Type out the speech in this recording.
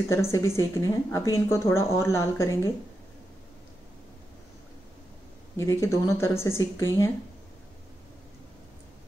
तरफ से भी सेकने हैं। अभी इनको थोड़ा और लाल करेंगे। ये देखिए दोनों तरफ से सिक गई हैं।